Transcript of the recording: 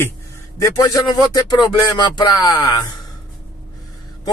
Depois eu não vou ter problema pra